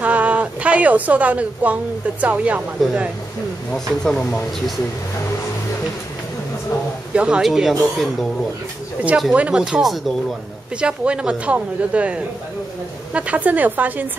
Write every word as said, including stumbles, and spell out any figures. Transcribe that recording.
它它也有受到那个光的照耀嘛，对不对？嗯。然后身上的毛其实有好一点，跟猪一样都变柔软了，比较不会那么痛，是柔软了，比较不会那么痛了，就对了。那它真的有发现。